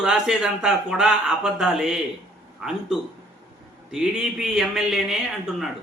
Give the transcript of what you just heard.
రాసేదంతా కూడా అబద్ధాలే అంటూ టీడీపీ ఎమ్మెల్యేనే అంటున్నాడు.